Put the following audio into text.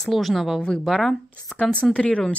Сложного выбора. Сконцентрируемся.